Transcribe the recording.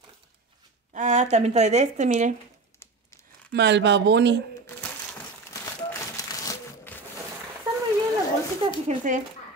Ah, también trae de este, miren. Malvaboni. Están muy bien las bolsitas, fíjense.